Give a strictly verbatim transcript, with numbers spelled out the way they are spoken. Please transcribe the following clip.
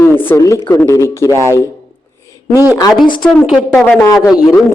நீ சொல்லிக் கொண்டிருக்கிறாய். நீ அதிர்ஷ்டம் கெட்டவனாக.